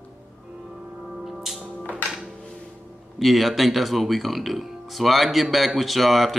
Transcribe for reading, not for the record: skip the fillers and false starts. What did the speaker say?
Yeah, I think that's what we gonna do. So I get back with y'all after.